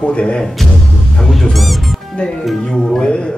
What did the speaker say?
고대 단군조선 네. 그 이후로의.